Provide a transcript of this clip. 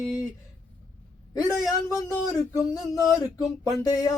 ഇടയാൻ വന്നോരുക്കും നിന്നോരുക്കും പണ്ടേ.